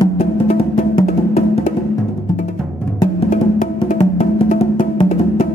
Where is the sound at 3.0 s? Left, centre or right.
Centre.